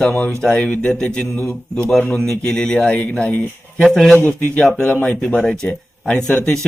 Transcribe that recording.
समाविष्ट आहे, विद्यार्थ्याची दुबार नोंदणी केलेली आहे की नाही, ह्या सगळ्या गोष्टीची आपल्याला माहिती भरायची आहे. आणि सरते.